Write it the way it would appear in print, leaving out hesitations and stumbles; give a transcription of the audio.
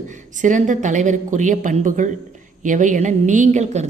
சிறந்த தலைவருக்குரிய பண்புகள் எவை என நீங்கள் கருது.